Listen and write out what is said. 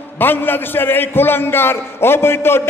বাংলাদেশের এই কুলাঙ্গার অবৈধ।